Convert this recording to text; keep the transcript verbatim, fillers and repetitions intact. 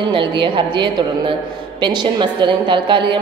നൽകിയ ഹർജിയെ തുടർന്ന് pension mustering താൽക്കാലികമായി.